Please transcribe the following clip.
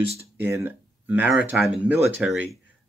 Used in maritime and military